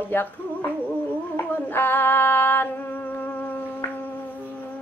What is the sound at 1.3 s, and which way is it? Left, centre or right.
Female singing, left.